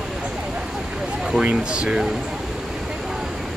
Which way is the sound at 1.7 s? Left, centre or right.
Centre.